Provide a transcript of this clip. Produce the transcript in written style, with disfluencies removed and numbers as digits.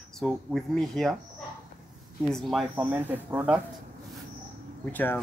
So with me here is my fermented product, which I